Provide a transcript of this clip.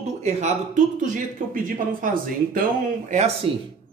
Errado, tudo do jeito que eu pedi para não fazer. Então, é assim.